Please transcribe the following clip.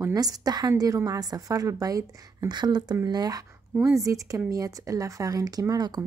والنصف تاعها نديرو مع صفار البيض، نخلط مليح ونزيد كمية la farine كيما راكم.